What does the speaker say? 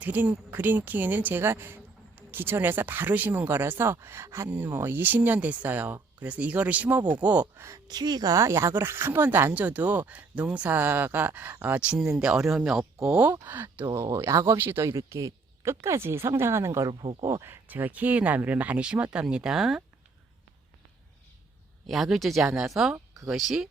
그린 키위는 제가 귀촌에서 바로 심은 거라서 한 뭐 20년 됐어요. 그래서 이거를 심어보고 키위가 약을 한 번도 안 줘도 농사가 짓는데 어려움이 없고 또 약 없이도 이렇게 끝까지 성장하는 거를 보고 제가 키위 나무를 많이 심었답니다. 약을 주지 않아서 그것이.